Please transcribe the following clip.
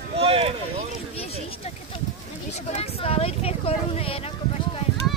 Když běžíš, tak je to, nevíš, kolik stály 2 koruny, jedna kopačka.